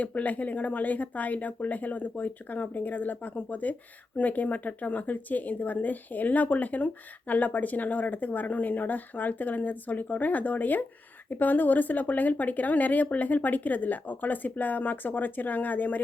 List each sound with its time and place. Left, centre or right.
0.0 s speech: left